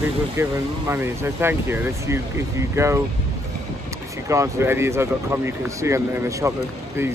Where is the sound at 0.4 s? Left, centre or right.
Centre.